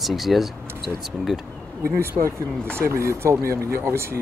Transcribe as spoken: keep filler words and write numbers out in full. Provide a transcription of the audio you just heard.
Six years, so it's been good. When we spoke in December, you told me, I mean, you obviously.